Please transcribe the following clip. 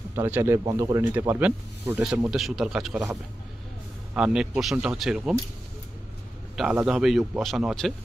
আপনারা চাইলে বন্ধ করে নিতে পারবেন। পুরো ড্রেসের মধ্যে সুতার কাজ করা হবে। আর নেক পোর্শনটা হচ্ছে এরকম, এটা আলাদাভাবে ইয়োক বসানো আছে।